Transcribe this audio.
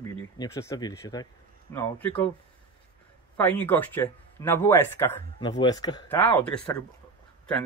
Nie przedstawili się, tak? No, tylko fajni goście na WS-kach. Na WS-kach? Ta, ten.